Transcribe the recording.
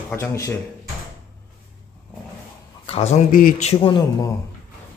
화장실. 가성비 치고는 뭐.